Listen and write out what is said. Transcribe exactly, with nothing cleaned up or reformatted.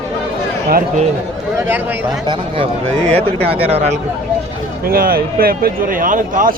யாருக்கு? ஏற்றுக்கிட்டேன் வாத்தியார் ஒரு ஆளுக்கு. ஏங்க, இப்போ எப்போ சொல்கிறேன், யாரும் காசு.